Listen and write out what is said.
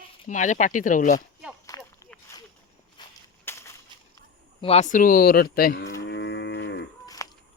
माझ्या पाठीत रवलं. वासरू ओरडतंय.